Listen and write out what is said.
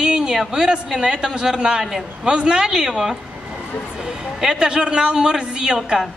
Выросли на этом журнале. Вы узнали его? Это журнал «Мурзилка».